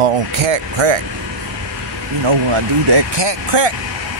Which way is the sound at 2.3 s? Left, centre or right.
Right.